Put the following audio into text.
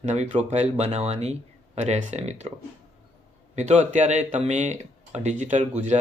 નવી પ્રોફાઇલ બનાવવાની રહેશે. મિત્રો, અત્યારે તમે ડિજિટલ ગુજરાત.